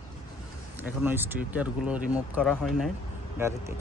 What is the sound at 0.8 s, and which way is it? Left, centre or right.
Speech, centre.